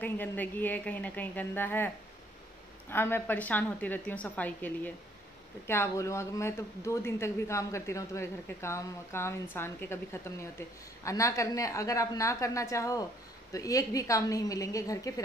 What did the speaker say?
कहीं गंदगी है, कहीं ना कहीं गंदा है, और मैं परेशान होती रहती हूँ सफाई के लिए। तो क्या बोलूँ, अगर मैं तो 2 दिन तक भी काम करती रहूँ तो मेरे घर के काम इंसान के कभी ख़त्म नहीं होते। और ना करने, अगर आप ना करना चाहो तो एक भी काम नहीं मिलेंगे घर के। फिर।